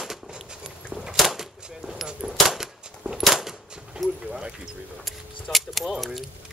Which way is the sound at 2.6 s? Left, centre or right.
Centre.